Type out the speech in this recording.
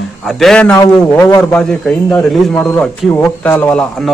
ಅದೇ ನಾವು ಓವರ್ ಬಾಜಿ ಕೈಯಿಂದ ರಿಲೀಸ್ ಮಾಡಿದ್ರು ಅಕ್ಕಿ ಹೋಗ್ತಾ ಇಲ್ವಲ್ಲ ಅನ್ನೋ.